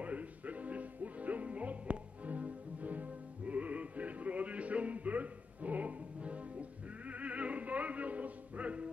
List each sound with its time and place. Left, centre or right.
0.0 s music: right
7.1 s opera: right